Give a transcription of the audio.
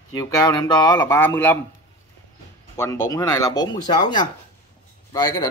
Chiều cao này em đo là 35. Hoành bụng thế này là 46 nha. Đây cái đỉnh.